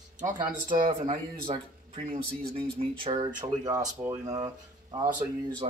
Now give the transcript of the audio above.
All kinds of stuff. And I use like premium seasonings, Meat Church, Holy Gospel, you know. I also use